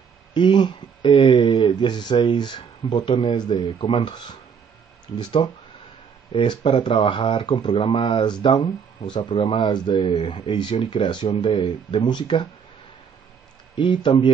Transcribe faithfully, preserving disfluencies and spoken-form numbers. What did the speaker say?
Y eh, dieciséis botones de comandos. ¿Listo? Es para trabajar con programas D A W, o sea, programas de edición y creación de, de música. Y también